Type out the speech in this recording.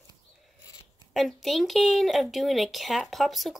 I'm thinking of doing a cat popsicle.